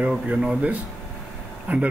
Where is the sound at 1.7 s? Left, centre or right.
Right.